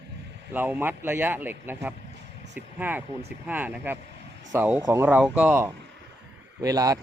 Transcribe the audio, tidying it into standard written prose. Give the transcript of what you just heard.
เรามัดระยะเหล็กนะครับ15คูณ15นะครับ เสาของเราก็ เวลา